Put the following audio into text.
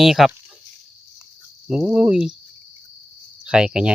นี่ครับ อุ้ย ไข่ก็ใหญ่